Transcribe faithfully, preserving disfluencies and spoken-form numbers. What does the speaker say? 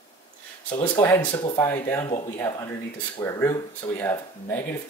So let's go ahead and simplify down what we have underneath the square root. So we have negative